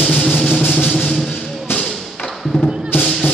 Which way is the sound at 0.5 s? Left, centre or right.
Left.